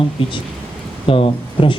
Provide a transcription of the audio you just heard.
To prosił.